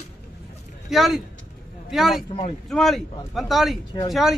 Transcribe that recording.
43, 43, 44, 45, 46।